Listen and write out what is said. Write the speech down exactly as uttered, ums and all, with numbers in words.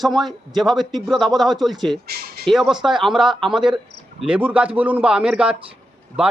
সময় যেভাবে তীব্র দাবদাহ চলছে, এই অবস্থায় আমরা আমাদের লেবুর গাছ বলুন বা আমের গাছ বা।